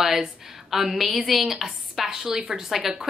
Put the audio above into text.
Was amazing, especially for just like a quick